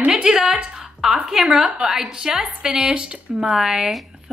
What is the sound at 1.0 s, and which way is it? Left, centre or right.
Speech, centre.